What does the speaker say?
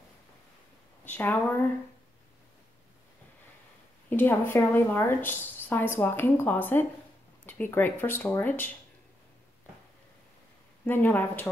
Shower. You do have a fairly large size walk-in closet to be great for storage. And then your lavatory.